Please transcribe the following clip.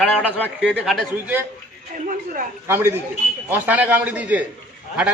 11:30টার সময় খেয়ে দিয়ে খাটে শুইছে, কামড়ে দিয়েছে, অস্থানে কামড়ে দিয়েছে।